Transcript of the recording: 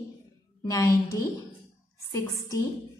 90, 60.